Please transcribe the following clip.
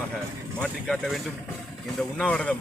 மாற்றி காட்ட வேண்டும். இந்த உண்ணாவிரதம்.